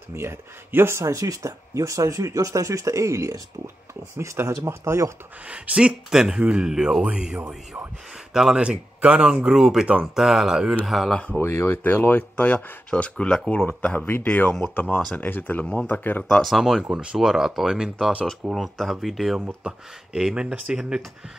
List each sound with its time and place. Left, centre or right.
0.1 s speech: right
5.5 s speech: centre
8.3 s speech: centre
8.5 s speech: centre
11.1 s speech: centre
11.3 s speech: left
15.6 s speech: centre
15.9 s speech: left
16.3 s speech: centre
19.4 s speech: centre